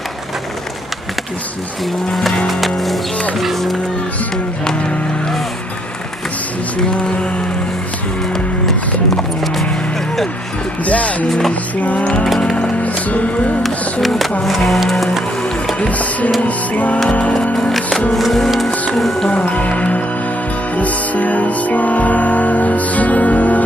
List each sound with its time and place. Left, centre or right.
2.1 s music: centre
8.6 s music: centre
10.9 s music: left
14.0 s music: centre
15.9 s music: left
17.6 s music: centre
19.2 s music: left